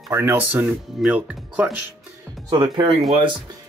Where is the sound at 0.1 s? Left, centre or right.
Right.